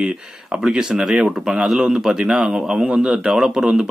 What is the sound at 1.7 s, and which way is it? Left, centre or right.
Speech, centre.